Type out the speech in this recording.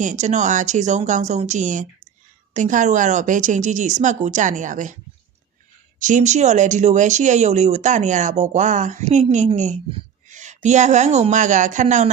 ကျွန်တော်အားခြေဆုံးခေါင်းဆုံးကြည့်ရင်သင်္ခတို့ကတော့ဘယ်ချိန်ကြည့်ကြည့်စမတ်ကိုကြနေတာပဲ။ရေမရှိတော့လဲဒီလိုပဲရှိတဲ့ရုပ်လေးကိုတနေရတာပေါ့ကွာဟင်းဟင်းဟင်းဘီယာပန်းကိုမကခဏ။